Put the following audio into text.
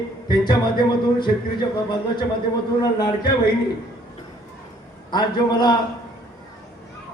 त्यांच्या माध्यमातून, शेतकरीच्या बांधवाच्या माध्यमातून आणि लाडक्या बहिणी आज जो मला.